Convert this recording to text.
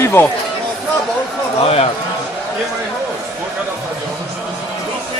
Piwo. No jak?